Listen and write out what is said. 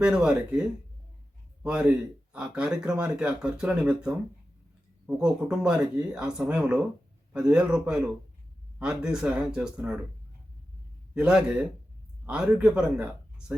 వారికి వారి ఆ కార్యక్రమానికి ఆ ఖర్చుల నిమిత్తం ఒక్కో కుటుంబానికి ఆ సమయంలో 10,000 రూపాయలు ఆర్థిక సహాయం చేస్తున్నాడు. ఇలాగే ఆరోగ్యపరంగా.